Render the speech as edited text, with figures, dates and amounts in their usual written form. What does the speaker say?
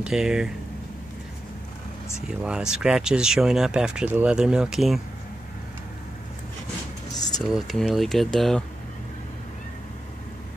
Tear. See a lot of scratches showing up after the leather milking. Still looking really good though.